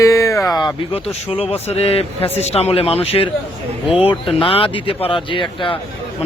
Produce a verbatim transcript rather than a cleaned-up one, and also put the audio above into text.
আহ, বিগত ষোলো বছরে ফ্যাসিস্ট আমলে মানুষের ভোট না দিতে পারা যে একটা।